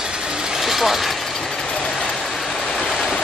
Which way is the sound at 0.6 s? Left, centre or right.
Centre.